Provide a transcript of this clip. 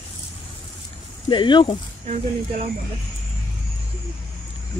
De lujo.